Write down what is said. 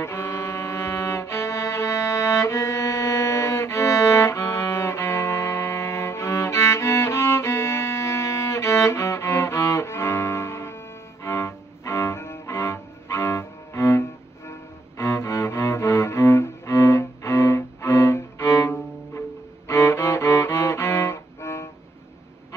(no speech)